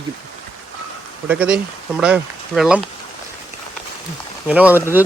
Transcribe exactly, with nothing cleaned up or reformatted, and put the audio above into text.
ഇവിടെയൊക്കെ ദേ നമ്മുടെ വെള്ളം ഇങ്ങനെ വന്നിട്ട്.